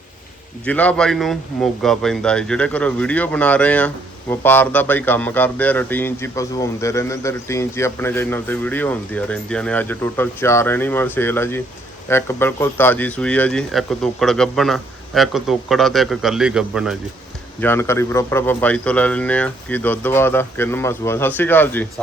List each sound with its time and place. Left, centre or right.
0.6 s speech: centre
17.6 s speech: centre